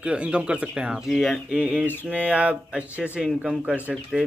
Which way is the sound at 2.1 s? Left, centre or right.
Right.